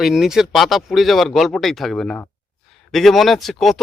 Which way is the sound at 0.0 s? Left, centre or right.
Centre.